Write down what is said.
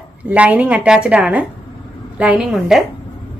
Lining attached ആണ്, lining ഉണ്ട്.